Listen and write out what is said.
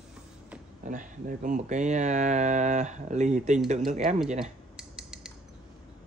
Đây này, đây có một cái ly thủy tinh đựng nước ép anh chị này.